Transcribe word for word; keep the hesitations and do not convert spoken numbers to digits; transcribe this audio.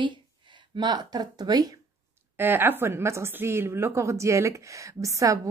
ما ترطبي، آه عفوا، ما تغسلي le corps ديالك بالصابون.